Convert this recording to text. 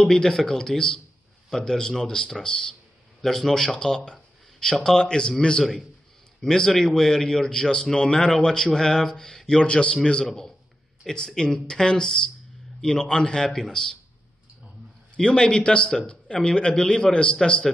Be difficulties, but there's no distress. There's no shaqa. Shaqa is misery. Misery where you're just, no matter what you have, you're just miserable. It's intense, unhappiness. You may be tested. I mean, a believer is tested.